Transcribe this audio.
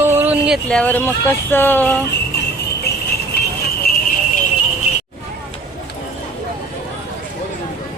चोरून घेतल्यावर मग कसं?